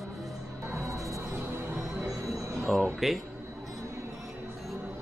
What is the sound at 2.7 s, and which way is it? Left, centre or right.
Speech, centre.